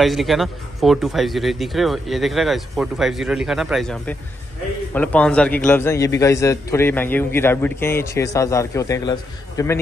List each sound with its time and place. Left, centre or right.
0.0 s a man's voice: centre